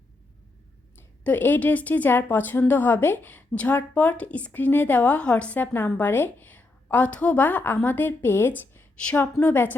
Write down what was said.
তো এই ড্রেসটি যার পছন্দ হবে ঝটপট স্ক্রিনে দেওয়া হোয়াটসঅ্যাপ নাম্বারে অথবা আমাদের পেজ স্বপ্ন বেচা।